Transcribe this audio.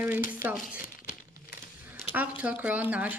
Very soft. After Corona.